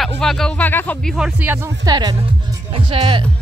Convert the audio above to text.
Uwaga, uwaga, hobby horsy jadą w teren. Także.